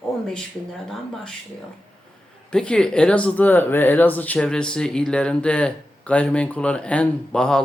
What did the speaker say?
15 bin liradan başlıyor. Peki Elazığ'da ve Elazığ çevresi illerinde gayrimenkullerin en pahalı